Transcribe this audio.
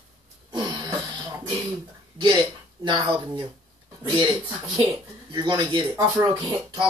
Get it. Not helping you. Get it. I can't. You're gonna get it. I for real can't. Talk.